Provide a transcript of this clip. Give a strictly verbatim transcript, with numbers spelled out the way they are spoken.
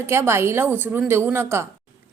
बाईला उचलून देऊ नका.